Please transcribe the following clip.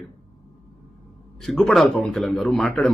సిగ్గుపడాలి పవన్ కళ్యాణ్ గారు. మాట్లాడే.